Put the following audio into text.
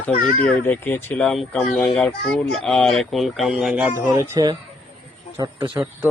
তো ভিডিও দেখিয়েছিলাম কামরাঙ্গার ফুল, আর এখন কামরাঙ্গা ধরেছে ছোট্ট ছোট্ট।